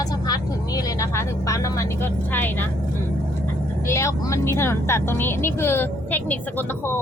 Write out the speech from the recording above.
ราชภัฏถึงนี่เลยนะคะ ถึงปั๊มน้ำมันนี่ก็ใช่นะ แล้วมันมีถนนตัดตรงนี้ นี่คือเทคนิคสกลนค